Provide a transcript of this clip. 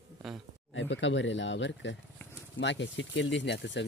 हा. आई पक्का भरेला बरं का, माख्या चिटकेल दिस नाही आता सगळं.